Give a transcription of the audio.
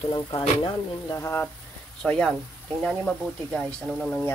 Ito ng kanin namin lahat. So, ayan. Tingnan niyo mabuti, guys. Ano nang nangyari.